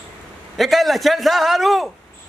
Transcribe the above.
એ કઈ લક્ષણ છે હારું?